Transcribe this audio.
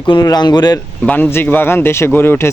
কুনুর আঙ্গুরের বাণিজ্যিক বাগান দেশে গড়ে উঠেছে।